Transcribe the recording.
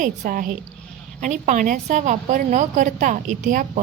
घ्यायचा आहे आणि पाण्याचा वापर न करता इथे आपण.